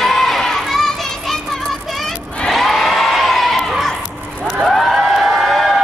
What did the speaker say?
하나, 둘, 셋 하면 하트!